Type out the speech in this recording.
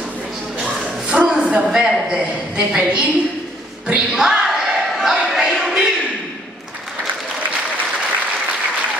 Frunză verde de pelin, primare, noi te iubim!